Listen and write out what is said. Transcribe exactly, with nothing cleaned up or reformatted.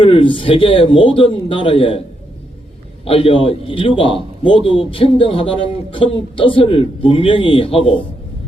세계 모든 나라에 알려 인류가 모두 평등하다는 큰 뜻을 분명히 하고.